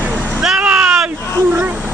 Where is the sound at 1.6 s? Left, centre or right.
Right.